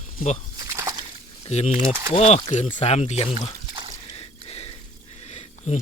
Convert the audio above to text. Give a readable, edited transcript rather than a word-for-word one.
บ่เกินงบบ่เกิน3 เดือนบ่